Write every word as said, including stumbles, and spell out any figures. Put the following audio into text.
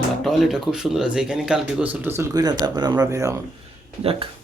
টয়লেটটা খুব সুন্দর আছে, এখানে কালকে গোসল টোসল করে তারপরে আমরা বেরাবো। যাক।